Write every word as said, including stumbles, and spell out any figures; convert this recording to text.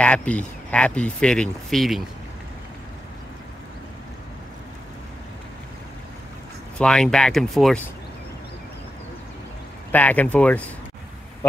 Happy, happy fitting, feeding. Flying back and forth. Back and forth.